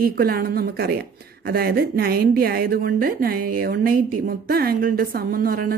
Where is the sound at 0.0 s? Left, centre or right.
Right.